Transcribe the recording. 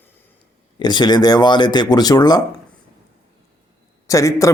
യെരൂശലേം ദേവാലയത്തെക്കുറിച്ചുള്ള ചരിത്ര.